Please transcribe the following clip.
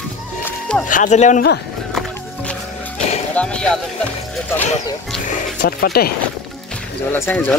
खाजा ल्याउनु भयो? चटपटे। झोला छैन, झोला।